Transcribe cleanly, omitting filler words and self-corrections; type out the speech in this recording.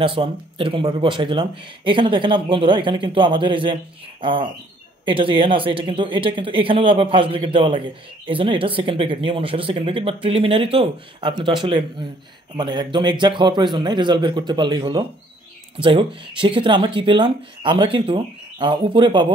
1 এরকমভাবে বসাই দিলাম। এখানে দেখেন বন্ধুরা, এখানে কিন্তু আমাদের এই যে এটা যে এন আছে, এটা কিন্তু এখানেও আবার ফার্স্ট ব্র্যাকেট দেওয়া লাগে, এই জন্য এটা সেকেন্ড ব্র্যাকেট, নিয়ম অনুসারে second bracket. But preliminary তো আপনি তো আসলে মানে একদম এক্সাক্ট হওয়ার প্রয়োজন নাই, রেজাল্ট বের করতে পারলেই হলো। যাই হোক, সেক্ষেত্রে আমরা কি পেলাম, আমরা কিন্তু উপরে পাবো।